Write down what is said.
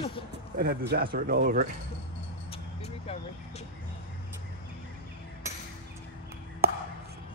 That had disaster written all over it. Good recovery.